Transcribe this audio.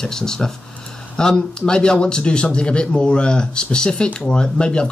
Text and stuff. Maybe I want to do something a bit more specific, or maybe I've